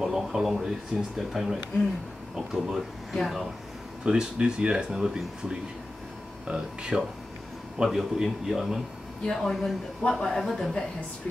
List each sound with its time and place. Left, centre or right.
0.0 s speech: centre
4.0 s speech: centre
7.8 s speech: centre
9.3 s speech: centre